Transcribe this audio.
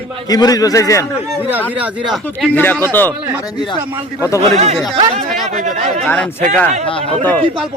কি মরিচ বেচাইছেন? জিরা, জিরা, জিরা। জিরা কত? কত করে দিছে? কারেন্ট শেখা কত?